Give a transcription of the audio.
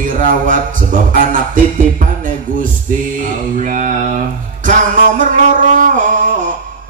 Dirawat sebab anak titipane Gusti Allah. Kang nomor loro.